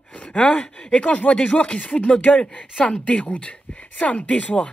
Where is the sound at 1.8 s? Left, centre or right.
Left.